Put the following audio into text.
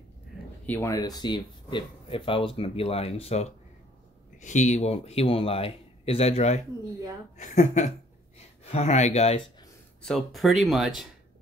He wanted to see if I was gonna be lying, so he won't lie. Is that dry? Yeah. All right, guys. So pretty much.